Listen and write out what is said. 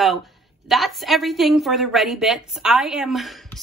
So that's everything for the ReadiBits. I am